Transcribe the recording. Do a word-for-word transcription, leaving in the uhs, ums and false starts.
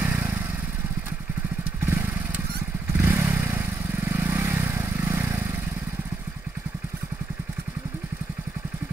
(no speech)